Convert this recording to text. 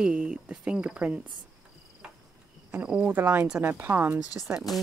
See the fingerprints and all the lines on her palms, just like we